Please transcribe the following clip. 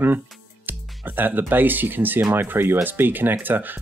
At the base, you can see a micro USB connector.